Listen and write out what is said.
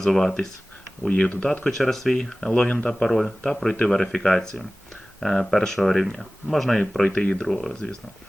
У їх додатку через свій логін та пароль та пройти верифікацію першого рівня. Можна і пройти і другого, звісно.